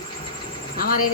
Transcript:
আমার এই।